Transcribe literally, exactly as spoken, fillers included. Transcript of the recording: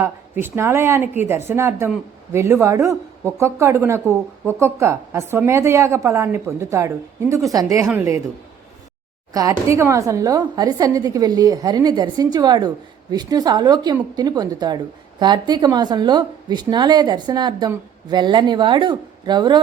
విష్ణాలయానికి దర్శనార్థం వెళ్ళువాడు ఒక్కొక్క అడుగునకు ఒక్కొక్క అశ్వమేధయాగ ఫలాన్ని పొందుతాడు. ఇందుకు సందేహం లేదు. కార్తీక మాసంలో హరి సన్నిధికి వెళ్ళి హరిని దర్శించువాడు విష్ణు సాలోక్యముక్తిని పొందుతాడు. కార్తీక మాసంలో విష్ణాలయ దర్శనార్థం వెళ్ళనివాడు రౌరవ.